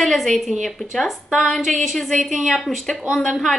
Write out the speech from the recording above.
Zeytin yapacağız. Daha önce yeşil zeytin yapmıştık. Onların hala